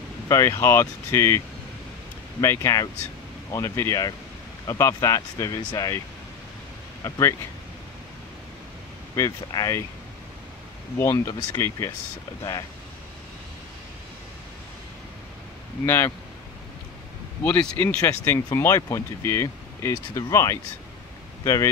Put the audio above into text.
Very hard to make out on a video. Above that there is a brick with a wand of Asclepius there. Now, what is interesting from my point of view is to the right there